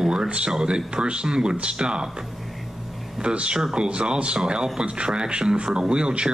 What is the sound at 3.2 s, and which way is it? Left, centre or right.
A man's voice, right.